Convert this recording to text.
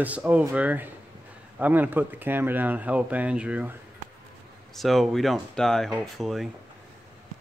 This over. I'm going to put the camera down and help Andrew so we don't die, hopefully.